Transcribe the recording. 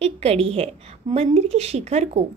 एक कड़ी है। मंदिर के शिखर को।